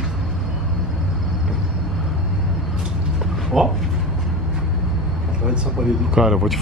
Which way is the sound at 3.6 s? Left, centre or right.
Centre.